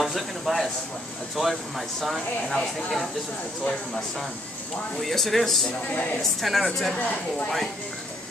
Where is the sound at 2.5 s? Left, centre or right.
Centre.